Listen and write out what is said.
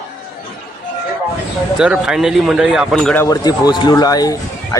तर फायनली मंडळी, आपण गडावरती पोहोचलेलो आहे.